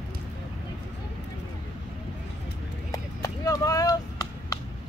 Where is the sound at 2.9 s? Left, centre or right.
Centre.